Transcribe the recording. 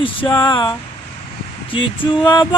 Chichua.